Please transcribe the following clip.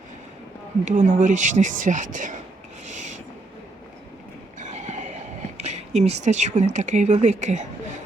До новорічних свят. І містечко не таке й велике.